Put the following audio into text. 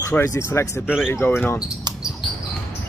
Crazy flexibility going on.